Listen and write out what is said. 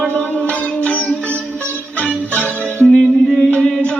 നിന്റെ.